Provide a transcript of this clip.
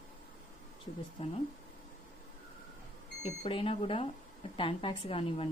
చూపిస్తాను. ఎప్పుడైనా కూడా ట్యాన్ ప్యాక్స్ కానివ్వండి.